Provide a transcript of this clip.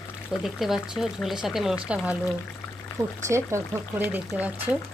তো দেখতে পাচ্ছ ঝোলের সাথে মাছটা ভালো ফুটছে টকবক করে, দেখতে পাচ্ছ।